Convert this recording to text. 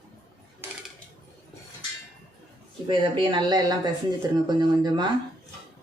இப்போ இதை அப்படியே நல்லா எல்லாம் பிசைஞ்சு தருங்க கொஞ்சம் கொஞ்சமாக.